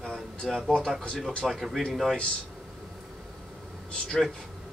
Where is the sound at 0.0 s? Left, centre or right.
Centre.